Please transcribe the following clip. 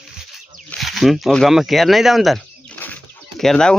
ગમે ઘેર નહીં જાવ ને તાર? ઘેર જાવ.